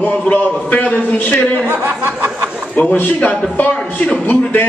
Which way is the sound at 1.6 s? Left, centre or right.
Right.